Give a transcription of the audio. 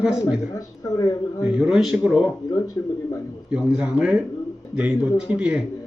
해봤습니다. 네, 이런 식으로 영상을 네이버 TV에